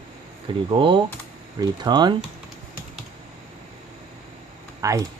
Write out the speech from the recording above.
그리고 return i.